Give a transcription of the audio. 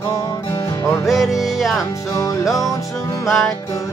Already I'm so lonesome I could.